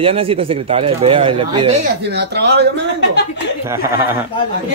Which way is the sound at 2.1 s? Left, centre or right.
Right.